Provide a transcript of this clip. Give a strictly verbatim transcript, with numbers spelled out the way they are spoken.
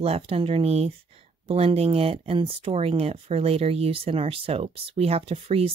Left underneath, blending it and storing it for later use in our soaps. We have to freeze.